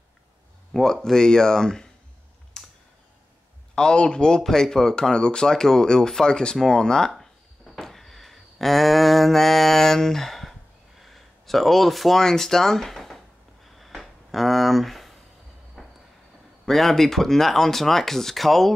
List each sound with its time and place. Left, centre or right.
1.0 s speech: centre
2.6 s clicking: centre
3.7 s speech: centre
7.1 s a sound: centre
11.0 s speech: centre
13.7 s a sound: centre
15.8 s train: centre
16.6 s speech: centre